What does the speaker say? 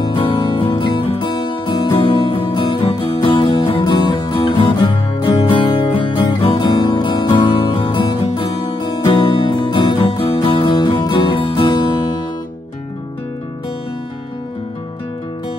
(no speech)